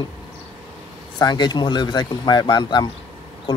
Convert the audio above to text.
សាងកេរ្តិ៍ឈ្មោះលើវិស័យគុនខ្មែរបានតាម។